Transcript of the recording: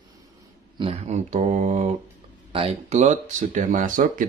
Nah, untuk iCloud sudah masuk.